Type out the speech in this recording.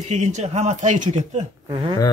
Kelguncha hamma tagiga cho'kadida.